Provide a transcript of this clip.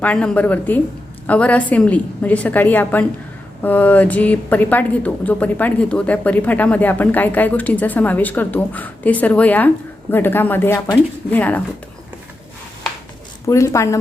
पान नंबरवरती our assembly, म्हणजे सकाळी आपण जी परिपाठ घेतो, जो परिपाठ घेतो, त्या परिपाठामध्ये आपण काय काय गोष्टींचा समावेश करतो, ते सर्व या घटकामध्ये आपण घेणार आहोत. पुढील पान.